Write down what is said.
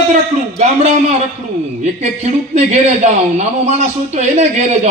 રખડું, ગામડામાં રખડું, એક એક ખેડૂતને ઘેરે જાઉં, નાનો માણસ હોય તો એને ઘેરે જાઉં.